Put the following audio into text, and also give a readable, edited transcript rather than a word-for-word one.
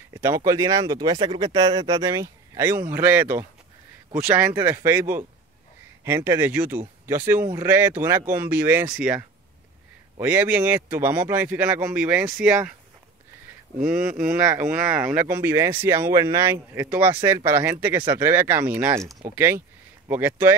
Estamos coordinando. ¿Tú ves esa cruz que está detrás de mí? Hay un reto. Escucha gente de Facebook, gente de YouTube. Yo soy un reto, una convivencia. Oye bien esto, vamos a planificar una convivencia. Una convivencia, un overnight. Esto va a ser para gente que se atreve a caminar, ¿ok? Porque esto es.